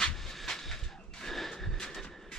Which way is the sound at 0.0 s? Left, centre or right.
Centre.